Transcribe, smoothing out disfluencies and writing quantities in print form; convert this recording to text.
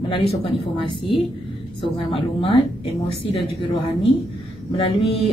Melalui sokongan informasi, sokongan maklumat, emosi dan juga rohani melalui